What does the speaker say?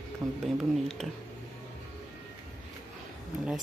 Ficando bem bonita. Olha.